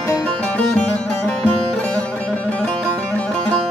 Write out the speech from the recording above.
(no speech)